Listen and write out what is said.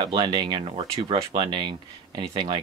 Blending and or two brush blending, anything like